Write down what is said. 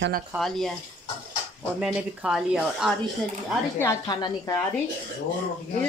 खाना खा लिया है और मैंने भी खा लिया और आरिश ने भी, आरिश ने आज खाना नहीं खाया। आरिश।